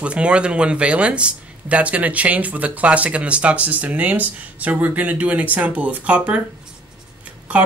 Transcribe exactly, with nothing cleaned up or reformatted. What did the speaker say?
With more than one valence, that's gonna change with the classic and the stock system names. So we're gonna do an example of copper. Copper.